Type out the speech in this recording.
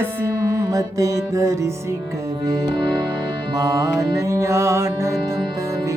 சிம்மத்தை தரிசிக்கவே மாலையானதும்.